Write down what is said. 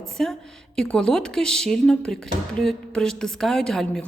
І колодки щільно прикріплюють, притискають гальмівну.